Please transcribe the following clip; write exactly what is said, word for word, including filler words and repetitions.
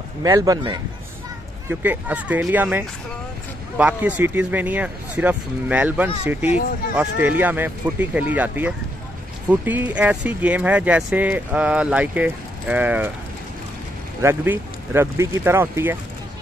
Melbourne में, क्योंकि Australia में बाकी सिटीज़ में नहीं है, सिर्फ मेलबर्न सिटी ऑस्ट्रेलिया में फुटी खेली जाती है। फुटी ऐसी गेम है जैसे like a rugby rugby की तरह होती है।